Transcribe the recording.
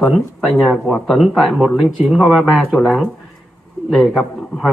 Tuấn tại nhà của Tuấn tại 109 ngõ 33 Chùa Láng để gặp Hoàng.